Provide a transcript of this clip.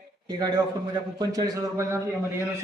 ही गाडी ऑफरमध्ये आपण 45,000 रुपये यामध्ये.